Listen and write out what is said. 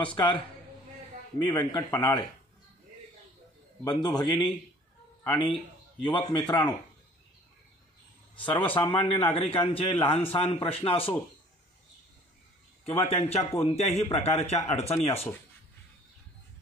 नमस्कार, मी व्यंकट पन्हाळे. बंधू भगिनी आणि युवक मित्रांनो, सर्वसामान्य नागरिकांचे लहानसहान प्रश्न असोत किंवा त्यांच्या कोणत्याही प्रकारच्या अडचणी असोत.